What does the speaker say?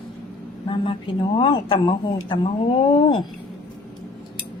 มา มาพี่น้อง ตำมะฮุ่ง ตำมะฮุ่ง